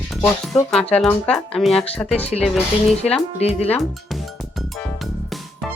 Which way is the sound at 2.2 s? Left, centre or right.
Left.